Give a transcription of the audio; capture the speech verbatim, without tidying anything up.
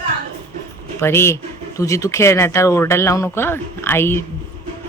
परी, तुझी तू खेळ, नाही तर ओरडायला लावू नका आई.